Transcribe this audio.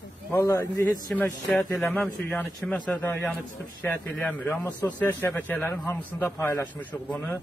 Vallahi indi heç kimə şikayət eləməmişik, yəni kiməsə də yəni çıxıb şikayət eləyəmirik. Amma sosial şəbəkələrin hamısında paylaşmışıq bunu.